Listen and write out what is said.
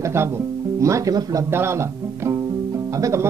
Ka taa bɔ maa 200 dara a la, a bɛ ka.